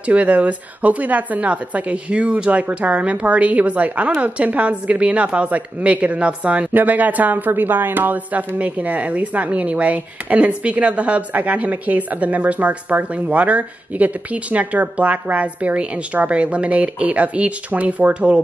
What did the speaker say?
Two of those. Hopefully that's enough. It's like a huge like retirement party. He was like, I don't know if 10 pounds is gonna be enough. I was like, make it enough, son. Nobody got time for be buying all this stuff and making it, at least not me anyway. And then speaking of the hubs, I got him a case of the Member's Mark sparkling water. You get the peach nectar, black raspberry, and strawberry lemonade, 8 of each, 24 total.